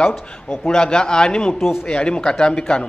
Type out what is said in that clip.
Out okulaga ani mutuufu eyali mu katambi kano.